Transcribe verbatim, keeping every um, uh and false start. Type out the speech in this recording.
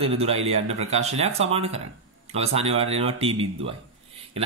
තියෙන දුරයි ලියන්න ප්‍රකාශනයක් සමාන කරන්න. අවසානයේ ඔයාලට එනවා T බිංදුවයි.